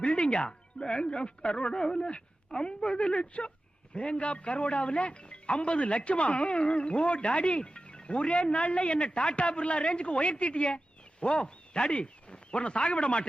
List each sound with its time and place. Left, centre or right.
0.0 s music: left
0.4 s speech: left